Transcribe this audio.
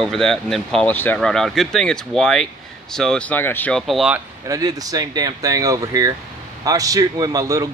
Over that and then polish that right out. Good thing it's white, so it's not going to show up a lot. And I did the same damn thing over here. I was shooting with my little